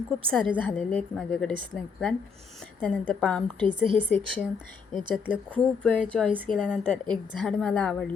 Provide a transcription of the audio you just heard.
खूप सारे झालेले आहेत माझ्याकडे स्नेक प्लांट. त्यानंतर पाम ट्रीचं हे सेक्शन, याच्यातलं खूप वेळ चॉईस केल्यानंतर एक झाड मला आवडलं.